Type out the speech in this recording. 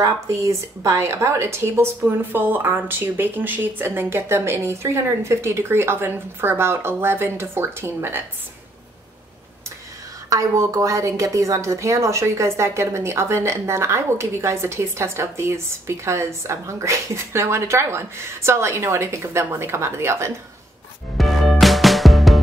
Drop these by about a tablespoonful onto baking sheets and then get them in a 350-degree oven for about 11 to 14 minutes. I will go ahead and get these onto the pan. I'll show you guys that, get them in the oven, and then I will give you guys a taste test of these because I'm hungry and I want to try one. So I'll let you know what I think of them when they come out of the oven.